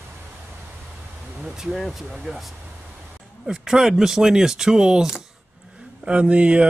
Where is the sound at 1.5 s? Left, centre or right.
Centre.